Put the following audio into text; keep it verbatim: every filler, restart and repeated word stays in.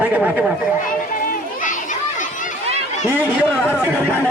Thank you madam. ಈ ಇದರ.